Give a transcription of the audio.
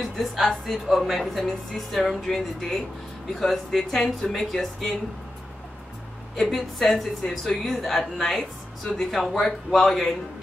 Use this acid or my vitamin C serum during the day because they tend to make your skin a bit sensitive, so use it at night so they can work while you're in.